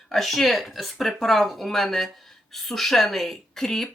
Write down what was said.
А ще з приправ у мене сушений кріп.